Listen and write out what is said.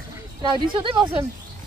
Nou, Diesel, dit was hem.